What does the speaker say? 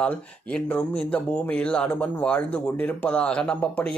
இன்றும் இந்த பூமியில் அனுமன் வாழ்ந்து கொண்டிருப்பதாக நம்பப்படுகிறது.